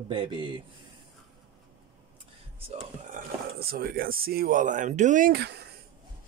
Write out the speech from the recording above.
Baby. So you can see what I'm doing.